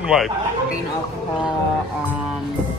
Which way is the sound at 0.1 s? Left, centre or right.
Centre.